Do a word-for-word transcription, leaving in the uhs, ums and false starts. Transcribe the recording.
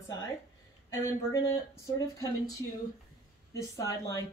Side, and then we're gonna sort of come into this sideline.